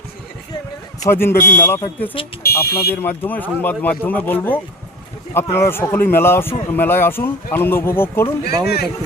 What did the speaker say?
6 দিনব্যাপী মেলা থাকতেছে। আপনাদের মাধ্যমে, সংবাদ মাধ্যমে বলবো, আপনারা সকলেই মেলায় আসুন, আনন্দ উপভোগ করুন। ভালো থাকতে।